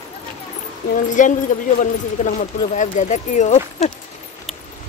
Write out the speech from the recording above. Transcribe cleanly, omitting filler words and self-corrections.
जानि बुझि कऽ वीडियो बनबै छी जे केना हमर प्रूफ आबि जाय। देखियौ।